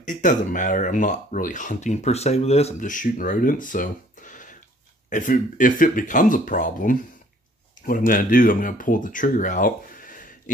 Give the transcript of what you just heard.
It doesn't matter. I'm not really hunting per se with this. I'm just shooting rodents. So if it becomes a problem, what I'm going to do, I'm going to pull the trigger out.